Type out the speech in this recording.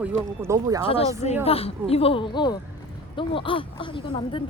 입어보고 너무 야하다 싶으면 가져왔으니까 입어보고 너무 이건 안 된다.